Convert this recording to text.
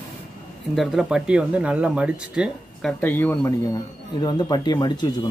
இந்த இடத்துல பட்டியை வந்து நல்லா மடிச்சுட்டு கரெக்டாக ஈவன் பண்ணிக்கோங்க. இது வந்து பட்டியை மடித்து வச்சுக்கணும்.